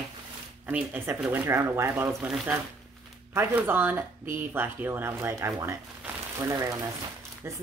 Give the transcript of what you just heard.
I mean, except for the winter. I don't know why I bought all this winter stuff. Probably because it was on the flash deal, and I was like, I want it. What did I write on this? This is